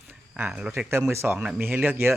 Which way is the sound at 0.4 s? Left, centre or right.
Centre.